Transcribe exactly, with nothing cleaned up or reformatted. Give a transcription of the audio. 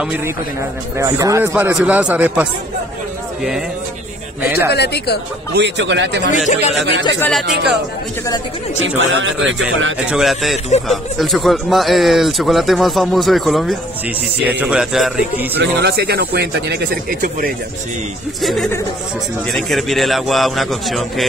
Muy rico, tenía prueba. ¿Y cómo les pareció las arepas? Bien. El chocolatico. Uy, el chocolate, mami. Mi chocolate, mi chocolatico. Mi chocolatico. El chocolate remelo. El chocolate de Tunja. El, choco ma- el chocolate más famoso de Colombia. Sí, sí, sí, el chocolate era riquísimo. Pero si no lo hace ella no cuenta, tiene que ser hecho por ella. Sí. Sí, sí, sí. Tienen que hervir el agua a una cocción que